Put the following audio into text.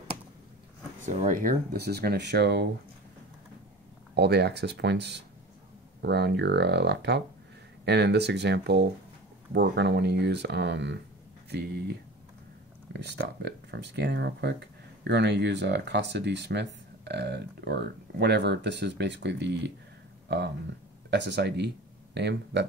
So right here, this is going to show all the access points around your laptop. And in this example, we're going to want to use let me stop it from scanning real quick. You're going to use Casa D. Smith or whatever. This is basically the SSID name that